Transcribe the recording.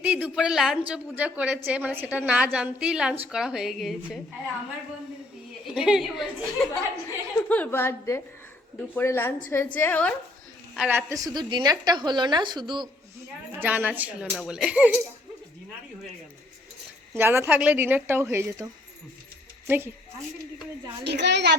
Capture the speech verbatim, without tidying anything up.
দুপুরে লাঞ্চও পূজা করেছে, মানে সেটা না জানতেই লাঞ্চ করা হয়ে গিয়েছে। আর আমার বন্ধুর বিয়ে, বিয়ে বলছি, বার্থডে। দুপুরে লাঞ্চ হয়েছে ওর, আর রাতে শুধু ডিনারটা হলো না, শুধু জানা ছিল না বলে। জানা থাকলে ডিনারটাও হয়ে যেত নাকি? কি করে?